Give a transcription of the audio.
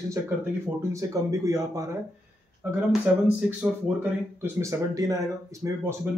Check करते हैं कि 14 से कम भी कोई आ पा रहा है। अगर हम 7, 6 और 4 करें तो इसमें 17 आएगा, इसमें भी पॉसिबल।